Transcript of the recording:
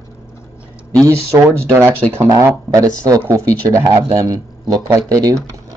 These swords don't actually come out, but it's still a cool feature to have them look like they do.